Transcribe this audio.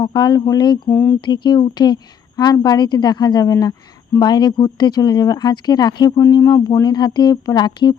সকাল হলেই ঘুম থেকে উঠে আর বাড়িতে দেখা যাবে না, বাইরে ঘুরতে চলে যাবে। আজকে রাখি পূর্ণিমা, বোনের হাতে রাখি।